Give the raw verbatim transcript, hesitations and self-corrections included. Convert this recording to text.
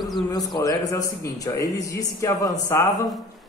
Dos meus colegas é o seguinte, ó, eles disseram que avançavam.